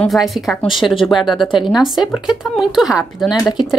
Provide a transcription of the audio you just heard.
Não vai ficar com cheiro de guardado até ele nascer, porque tá muito rápido, né? Daqui